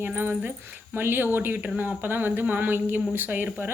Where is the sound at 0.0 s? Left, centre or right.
Right.